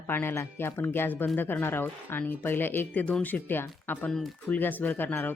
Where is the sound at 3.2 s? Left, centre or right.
Left.